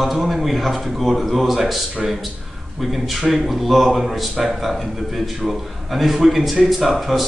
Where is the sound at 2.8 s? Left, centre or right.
Centre.